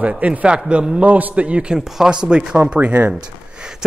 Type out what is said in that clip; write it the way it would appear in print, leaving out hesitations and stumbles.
it. In fact, the most that you can possibly comprehend.